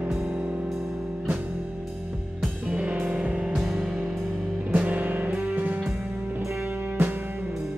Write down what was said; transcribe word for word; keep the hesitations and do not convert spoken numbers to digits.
(no speech)